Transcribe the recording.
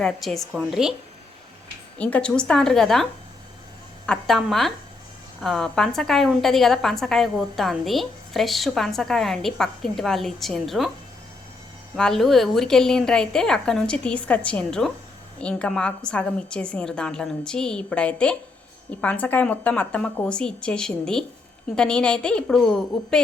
చేసుకోండి. ఇంకా చూస్తాండ్రు కదా, అత్తమ్మ పనసకాయ ఉంటుంది కదా, పనసకాయ కోస్తుంది. ఫ్రెష్ పనసకాయ అండి, పక్కింటి వాళ్ళు ఇచ్చిండ్రు. వాళ్ళు ఊరికి వెళ్ళిండ్రు అయితే అక్కడ నుంచి తీసుకొచ్చిండ్రు. ఇంకా మాకు సగం ఇచ్చేసిండ్రు దాంట్లో నుంచి. ఇప్పుడైతే ఈ పనసకాయ మొత్తం అత్తమ్మ కోసి ఇచ్చేసింది. ఇంకా నేనైతే ఇప్పుడు ఉప్పే.